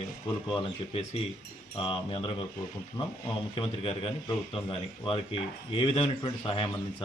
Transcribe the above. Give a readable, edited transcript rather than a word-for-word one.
కోలుకోవాలని చెప్పేసి మీ అందరం కూడా కోరుకుంటున్నాం. ముఖ్యమంత్రి గారు కానీ ప్రభుత్వం కానీ వారికి ఏ విధమైనటువంటి సహాయం అందించాలి.